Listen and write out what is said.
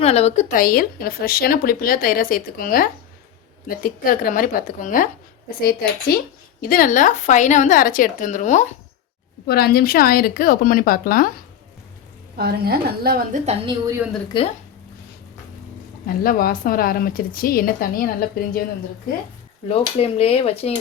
அளவுக்கு தயிர், இல்லை ஃப்ரெஷ்ஷான புளிப்பில்லாத தயிராக சேர்த்துக்கோங்க. இந்த திக்காக இருக்கிற மாதிரி பார்த்துக்கோங்க. இப்போ சேர்த்தாச்சு. இது நல்லா ஃபைனாக வந்து அரைச்சி எடுத்து வந்துடுவோம். இப்போ ஒரு 5 நிமிஷம் ஆயிருக்கு. ஓப்பன் பண்ணி பார்க்கலாம். பாருங்கள், நல்லா வந்து தண்ணி ஊறி வந்திருக்கு. நல்லா வாசம் வர ஆரம்பிச்சிருச்சு. எண்ணெய் தனியாக நல்லா பிரிஞ்சு வந்து வந்திருக்கு. லோ ஃப்ளேம்லேயே வச்சு நீங்கள்.